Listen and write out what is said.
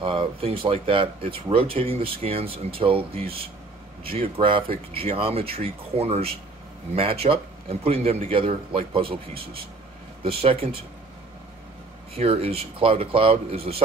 things like that. It's rotating the scans until these geographic geometry corners match up and putting them together like puzzle pieces. The second here is cloud to cloud is the